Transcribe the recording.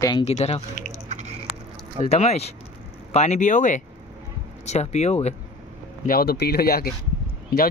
Tank की तरफ। अल्तमश पानी पियोगे? अच्छा पियोगे, जाओ तो पी लो जाके, जाओ।